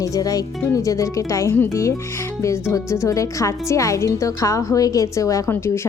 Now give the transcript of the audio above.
নিজেরা একটু নিজেদেরকে টাইম দিয়ে বেশ ধৈর্য ধরে খাচ্ছি। আইরিন তো খাওয়া হয়ে গেছে, ও এখন টিউশন।